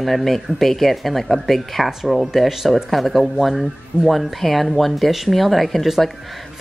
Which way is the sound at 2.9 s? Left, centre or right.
Centre.